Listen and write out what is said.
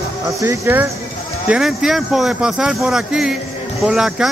Así que tienen tiempo de pasar por aquí, por la cancha.